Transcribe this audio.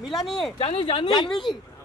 मिला नहीं है। जानी जानी। जानवी जी।